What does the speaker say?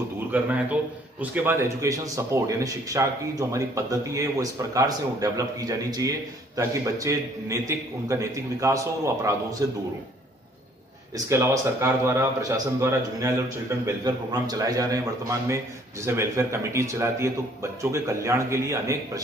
दूर करना है तो उसके बाद एजुकेशन सपोर्ट यानी शिक्षा की जो हमारी पद्धति है वो इस प्रकार से वो डेवलप की जानी चाहिए ताकि बच्चे उनका नैतिक विकास हो और वो अपराधों से दूर हो। इसके अलावा सरकार द्वारा, प्रशासन द्वारा जुवेनाइल और children welfare programme चलाए जा रहे हैं वर्तमान में, जिसे वेलफेयर कमेटी चलाती है। तो बच्चों के कल्याण के लिए अनेक।